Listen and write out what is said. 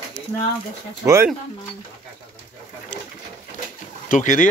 Não, deixa Oi? Não. Tu queria?